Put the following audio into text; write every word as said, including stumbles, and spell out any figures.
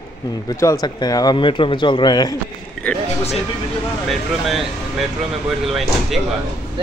हम्म, तो चल सकते हैं, अब मेट्रो में चल रहे हैं। मेट्रो में मेट्रो में बैठ गए बानी, ठीक बा।